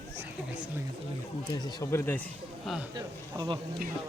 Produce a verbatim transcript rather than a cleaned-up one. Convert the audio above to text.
সবের দিয়েছি। হ্যাঁ বাবা।